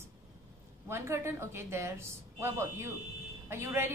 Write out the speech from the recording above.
One curtain? Okay, there's. What about you? Are you ready?